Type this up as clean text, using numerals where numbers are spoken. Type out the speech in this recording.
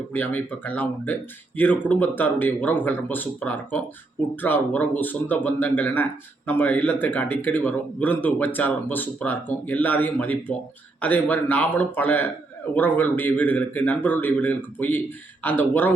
கூடிய அமைப்புகள்லாம் உண்டு. இரு குடும்பத்தாருடைய உறவுகள் ரொம்ப சூப்பராக இருக்கும். உற்றார் உறவு, சொந்த பந்தங்கள் என நம்ம இல்லத்துக்கு அடிக்கடி வரும். விருந்து உபச்சாரம் ரொம்ப சூப்பராக இருக்கும். எல்லாரையும் மதிப்போம். அதே மாதிரி நாமளும் பல உறவுகளுடைய வீடுகளுக்கு, நண்பர்களுடைய வீடுகளுக்கு போய் அந்த உறவு.